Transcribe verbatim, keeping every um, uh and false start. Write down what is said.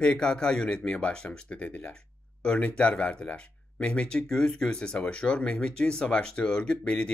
P K K yönetmeye başlamıştı dediler. Örnekler verdiler. Mehmetçik göğüs göğüse savaşıyor, Mehmetçiğin savaştığı örgüt belediye